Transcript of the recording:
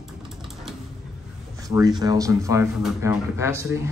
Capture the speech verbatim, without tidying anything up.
three thousand five hundred pound capacity.